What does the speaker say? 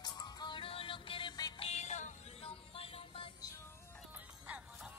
বড় লোকের বেটি লম্বা লম্বা চুল। এমন।